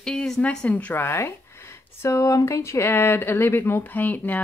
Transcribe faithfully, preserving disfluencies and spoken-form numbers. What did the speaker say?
It is nice and dry, so I'm going to add a little bit more paint now.